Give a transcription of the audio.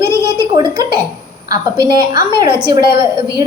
കയറ്റി കൊടുക്കട്ടെ. അപ്പൊ പിന്നെ അമ്മയുടെ വെച്ച് ഇവിടെ വീട്.